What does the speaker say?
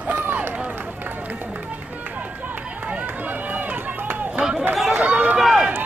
Go, go, go, go, go, go, go!